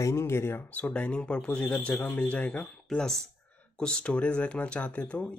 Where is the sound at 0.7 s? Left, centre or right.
Centre.